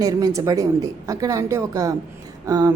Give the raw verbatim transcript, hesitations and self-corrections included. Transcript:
నిర్మించబడి ఉంది. అక్కడ అంటే ఒక.